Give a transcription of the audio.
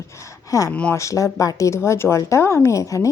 হ্যাঁ, মশলার বাটি ধোয়া জলটাও আমি এখানে।